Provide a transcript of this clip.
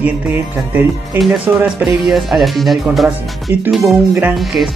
Del plantel en las horas previas a la final con Racing y tuvo un gran gesto.